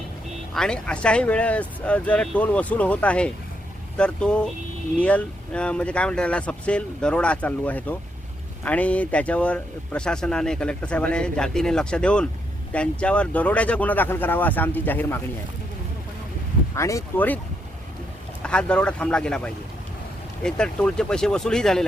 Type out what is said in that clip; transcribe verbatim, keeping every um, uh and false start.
आणि अशाही वेळेस अ, जर टोल वसूल होत आहे तर तो नियल अ, म्हणजे काय म्हणतात त्याला, सबसेल दरोडा चालू आहे तो. आणि त्याच्यावर प्रशासनाने, कलेक्टर साहेबांनी जातीने लक्ष देऊन त्यांच्यावर दरोड्याचा गुन्हा दाखल करावा असं आमची जाहीर मागणी आहे. आणि त्वरित हा दरोडा थांबला गेला पाहिजे. एकतर टोलचे पैसे वसूलही झालेले.